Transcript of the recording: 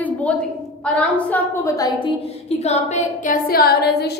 बहुत आराम से आपको बताई थी कि कहाँ पे कैसे आयोनाइजेशन।